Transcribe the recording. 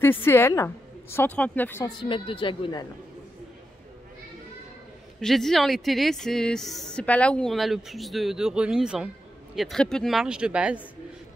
TCL, 139 cm de diagonale. J'ai dit, hein, les télés, c'est pas là où on a le plus de remises. Hein. Il y a très peu de marge de base.